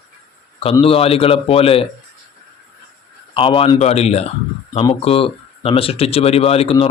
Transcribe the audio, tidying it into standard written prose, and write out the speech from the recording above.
കന്നുകാലികളെപ്പോലെ ആവാൻ പാടില്ല. നമുക്ക് നമ്മെ സൃഷ്ടിച്ച് പരിപാലിക്കുന്ന.